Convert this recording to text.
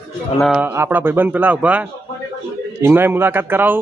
અને આપણા ભાઈબંધ પેલા ઊભા, એમના મુલાકાત કરાવું.